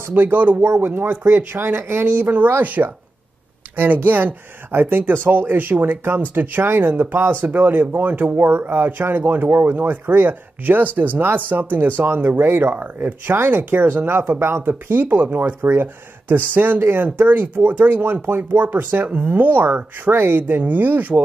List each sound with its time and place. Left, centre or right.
0.1 s speech: right